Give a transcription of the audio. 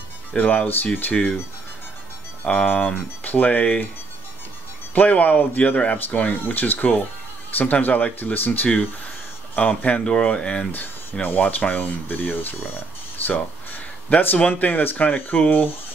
It allows you to play while the other app's going, which is cool. Sometimes I like to listen to Pandora and, you know, watch my own videos or whatever. So that's the one thing that's kind of cool.